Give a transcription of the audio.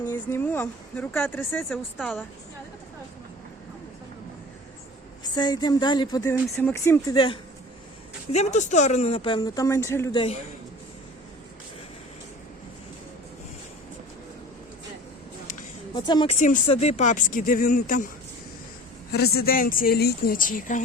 Зніму вам. Рука трясеться, устала. Все, йдемо далі, подивимося. Максим, ти де? Йдемо в ту сторону, напевно, там менше людей. Оце Максим сади папські, де вони там резиденція літня чи яка.